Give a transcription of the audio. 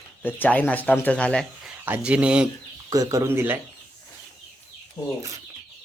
तर चाय नाश्ता आमचा झाला आहे, आजीने करून दिलाय. हो.